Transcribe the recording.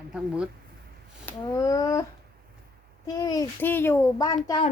ทั้งหมด เออ ที่อยู่บ้านเจ้า